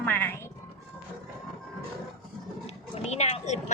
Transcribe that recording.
ไม้ วันนี้นางอึด